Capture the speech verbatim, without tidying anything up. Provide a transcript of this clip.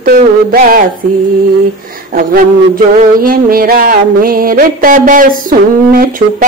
तो उदासी, गम जो ये मेरा मेरे तबस्सुम में छुपा।